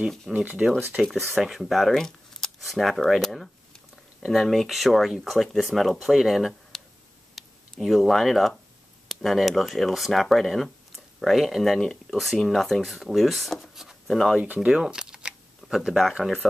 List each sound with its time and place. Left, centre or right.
0.3 s speech: centre
7.4 s a sound: centre
7.8 s speech: centre
14.4 s speech: right
14.7 s camera: centre